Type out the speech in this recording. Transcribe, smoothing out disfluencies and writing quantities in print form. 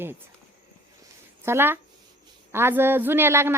घ्यायचं. चला, आज जुन्या लागणार.